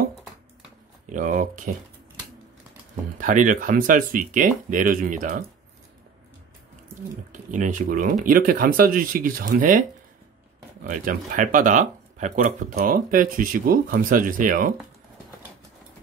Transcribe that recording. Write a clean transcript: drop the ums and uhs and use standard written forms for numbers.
이렇게 다리를 감쌀 수 있게 내려줍니다. 이렇게 이런 식으로 이렇게 감싸주시기 전에 일단 발바닥, 발가락부터 빼주시고 감싸주세요.